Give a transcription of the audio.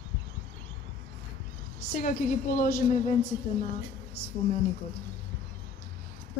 Сега ќе ги положиме венците на споменикот.